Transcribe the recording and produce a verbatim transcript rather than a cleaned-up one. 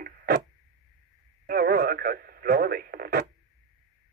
Oh, right, okay. Blimey.